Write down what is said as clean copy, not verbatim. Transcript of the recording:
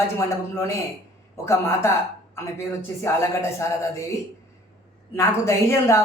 మండపంలోనే ఒక మాత, ఆమె పేరు వచ్చేసి ఆళ్లగడ్డ శారదాదేవి. నాకు ధైర్యం.